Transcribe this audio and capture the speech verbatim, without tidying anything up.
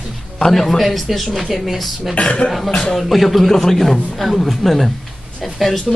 Αν να έχουμε... ευχαριστήσουμε και εμείς με τη σειρά μας όλοι. Όχι, από το μικρόφωνο εκείνο. Ναι, ναι. Ευχαριστούμε.